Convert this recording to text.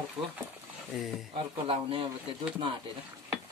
ए अर्को लाउने अब त्यो दुध नआँटेर।